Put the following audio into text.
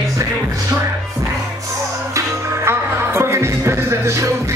Stay with the strap. Fucking these bitches at the show.